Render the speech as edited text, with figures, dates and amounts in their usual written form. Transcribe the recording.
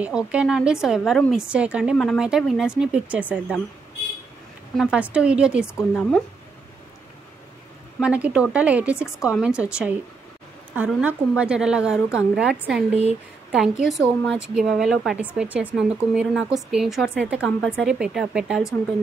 ఓకేనా అండి? సో ఎవరు మిస్ చేయకండి. మనమైతే విన్నర్స్ని పిక్ చేసేద్దాం. మనం ఫస్ట్ వీడియో తీసుకుందాము. మనకి టోటల్ 86 కామెంట్స్ వచ్చాయి. అరుణ కుంభజడల గారు కంగ్రాట్స్ అండి, thank you so much give అవేలో participate చేసినందుకు. మీరు నాకు స్క్రీన్ షాట్స్ అయితే కంపల్సరీ పెట్టాల్సి ఉంటుంది.